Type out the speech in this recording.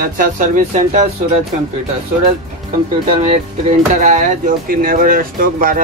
अच्छा service centre Suraj computer. Suraj computer में एक प्रिंटर आया है जो कि नेवर स्टॉक 12।